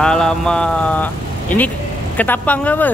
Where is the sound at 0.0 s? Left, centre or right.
Centre.